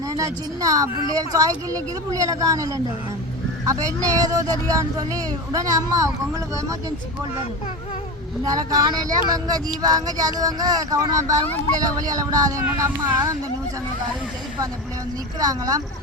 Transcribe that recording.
ஏன்னா சின்ன பிள்ளைகள் சைக்கிள் நிற்கிது, பிள்ளைகளை காணலண்டு. அப்போ என்ன ஏதோ தெரியான்னு சொல்லி உடனே அம்மா உங்களுக்கு எமர்ஜென்சி கால் வரும். இந்நேரம் காணையிலேயே அங்கே ஜீவாங்க ஜதுவாங்க கவனமாக பாருங்க, பிள்ளைகளை வெளியால் விடாதேங்க. அம்மா அந்த நியூஸ் எங்களுக்கு அறிவிச்சது. இப்போ அந்த பிள்ளைய வந்து நிற்கிறாங்களாம்.